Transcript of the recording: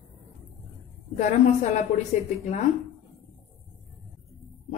கரம் மசாலா பொடி சேர்த்துக்கலாம்.